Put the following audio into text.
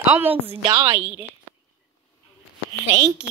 Almost died. Thank you.